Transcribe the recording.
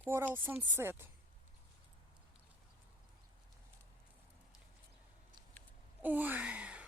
Coral Sunset. Ой.